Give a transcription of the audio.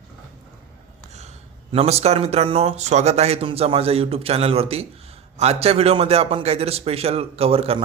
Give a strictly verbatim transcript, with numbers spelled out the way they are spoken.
नमस्कार मित्रांनो, स्वागत आहे तुमचं माझ्या यूट्यूब चॅनलवरती. आजच्या व्हिडिओमध्ये आपण काहीतरी स्पेशल कवर करणार.